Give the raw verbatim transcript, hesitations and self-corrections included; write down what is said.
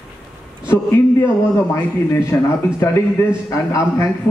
So India was a mighty nation. I've been studying this and I'm thankful.